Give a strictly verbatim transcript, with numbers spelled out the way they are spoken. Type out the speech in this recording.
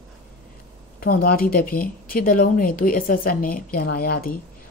ထွန်သွားထိသဖြင့်ခြေသလုံးတွင်သွေးအစက်စက်နှင့်ပြန်လာရသည်။